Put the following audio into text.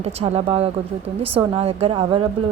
చాలా బాగా కుదురుతుంది. సో నా దగ్గర అవైలబుల్.